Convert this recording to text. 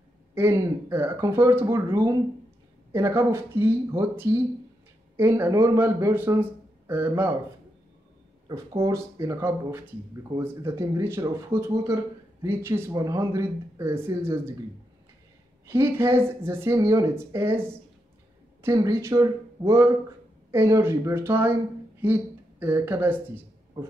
In a comfortable room, in a cup of tea, hot tea, in a normal person's mouth. Of course, in a cup of tea, because the temperature of hot water reaches 100 Celsius degree. Heat has the same units as temperature, work, energy per time, heat capacity. Of